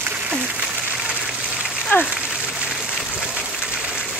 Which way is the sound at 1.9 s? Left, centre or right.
Left.